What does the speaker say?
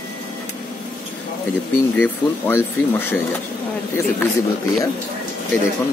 এই যে pink grapefruit oil free moisturiser, ঠিক আছে, ভিজিবল ক্লিয়ার। এই দেখুন।